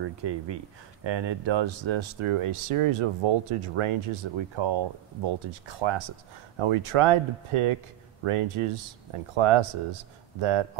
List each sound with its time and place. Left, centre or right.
0.0 s speech: right